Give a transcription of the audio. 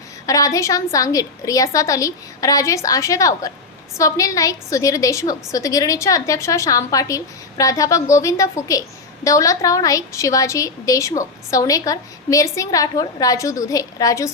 राधेश्याम जांगीड, रियासत अली, राजेश आशेगावकर, स्वप्नील नाईक, सुधीर देशमुख, सुतगिरणीचे अध्यक्ष श्याम पाटील, प्राध्यापक गोविंद फुके, दौलतराव नाईक, शिवाजी देशमुख सवणेकर, मेरसिंग राठोड, राजू दुधे, राजू.